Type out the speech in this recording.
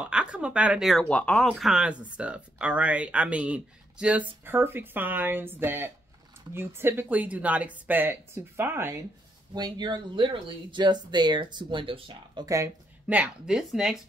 I come up out of there with all kinds of stuff, all right? I mean, just perfect finds that you typically do not expect to find when you're literally just there to window shop, okay? Now, this next